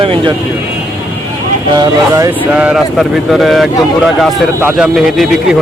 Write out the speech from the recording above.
জাতীয়। Hello guys, রাস্তার ভিতরে একদম পুরা গাছের তাজা মেহেদি বিক্রি।